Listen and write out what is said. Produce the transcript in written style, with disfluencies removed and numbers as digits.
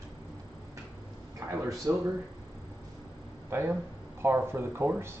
Kyler Silver. Bam. Par for the course.